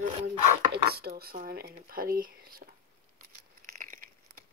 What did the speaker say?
One, but it's still slime and a putty, so.